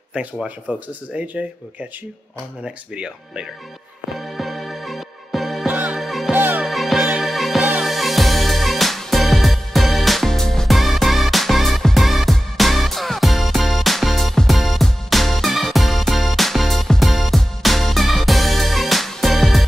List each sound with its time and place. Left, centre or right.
0.7 s speech: right
2.6 s speech: centre
4.1 s music: centre
5.7 s music: right
5.9 s music: centre
6.3 s music: right
6.7 s music: centre